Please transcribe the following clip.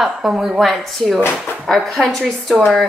When we went to our country store.